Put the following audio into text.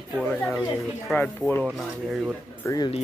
Polo you wear, youth. Pride polo now wear, youth. Really.